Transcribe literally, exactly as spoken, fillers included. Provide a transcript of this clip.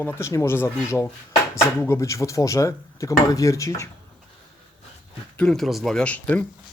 Ona też nie może za dużo, za długo być w otworze, tylko ma wywiercić. Którym ty rozdławiasz? Tym?